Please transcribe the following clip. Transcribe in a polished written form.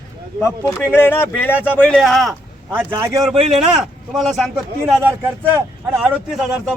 पप्पू पिंगळे ना, बेल्याचा बैल आहे हा. हा जागेवर बैल आहे ना. तुम्हाला सांगतो, 3000 खर्च आणि 38,000चा.